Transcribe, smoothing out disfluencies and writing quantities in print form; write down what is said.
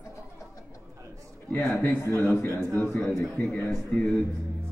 Yeah, thanks to those guys. Those guys are kick-ass dudes.